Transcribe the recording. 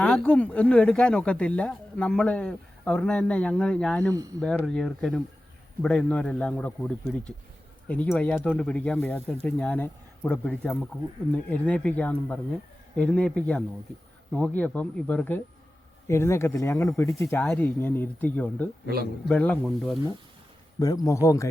ആർക്കും ഒന്നും എടുക്കാനൊക്കത്തില്ല. നമ്മൾ അവരുടെ തന്നെ ഞാനും വേറൊരു ചെറുക്കനും ഇവിടെ ഇന്നവരെല്ലാം കൂടെ കൂടി പിടിച്ചു. എനിക്ക് വയ്യാത്തതുകൊണ്ട് പിടിക്കാൻ വയ്യാത്തതുകൊണ്ട് ഞാൻ കൂടെ പിടിച്ച് നമുക്ക് ഒന്ന് എഴുന്നേൽപ്പിക്കാമെന്നും പറഞ്ഞ് എഴുന്നേൽപ്പിക്കാൻ നോക്കിയപ്പം ഇവർക്ക് എഴുന്നേക്കത്തില്ല. ഞങ്ങൾ പിടിച്ച് ചാരി ഇങ്ങനെ ഇരുത്തിക്കൊണ്ട് വെള്ളം കൊണ്ടുവന്ന് മുഖവും.